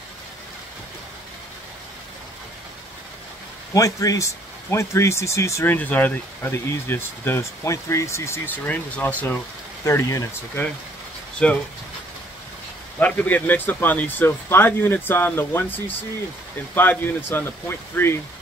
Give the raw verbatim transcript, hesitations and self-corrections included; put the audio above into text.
point three, point three C C syringes are the are the easiest to dose. point three C C syringe is also thirty units, okay? So a lot of people get mixed up on these. So five units on the one C C and five units on the point three.